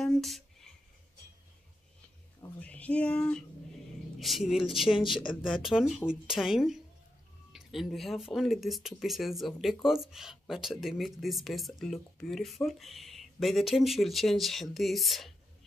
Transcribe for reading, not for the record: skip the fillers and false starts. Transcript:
And over here, she will change that one with time. And we have only these two pieces of decors, but they make this space look beautiful. By the time she will change this,